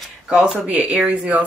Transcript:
Could also be an Aries, Leo,